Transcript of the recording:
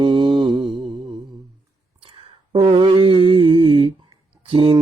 ওই।